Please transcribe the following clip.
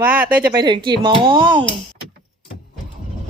ว่าเต้ยจะไปถึงกี่โมง